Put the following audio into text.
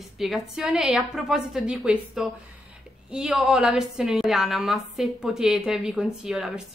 Spiegazione. E a proposito di questo, io ho la versione italiana, ma se potete vi consiglio la versione.